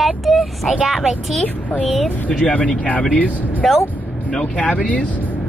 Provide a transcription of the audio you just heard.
Dentist. I got my teeth cleaned. Did you have any cavities? Nope. No cavities?